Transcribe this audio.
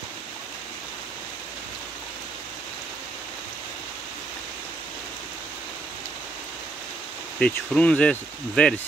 Deci frunze verzi.